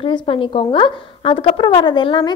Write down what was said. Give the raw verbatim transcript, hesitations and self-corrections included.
Increase பண்ணிக்கோங்க. அதுக்கப்புறம் வர்றது எல்லாமே.